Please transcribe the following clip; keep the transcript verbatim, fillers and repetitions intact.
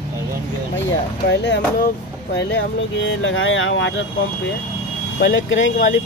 भैया पहले हम लोग पहले हम लोग ये लगाए यहाँ वाटर पंप पे, पहले क्रैंक वाली।